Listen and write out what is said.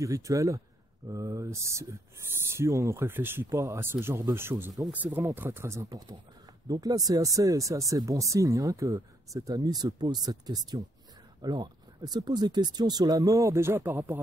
Spirituel si on ne réfléchit pas à ce genre de choses. Donc c'est vraiment très très important. Donc là, c'est assez bon signe, hein, que cette amie se pose cette question. Alors, elle se pose des questions sur la mort déjà par rapport